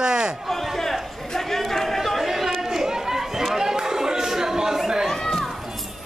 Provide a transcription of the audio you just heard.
Le!